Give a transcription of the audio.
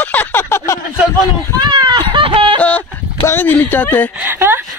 Ang cellphone mo. Ah, bakit init ate?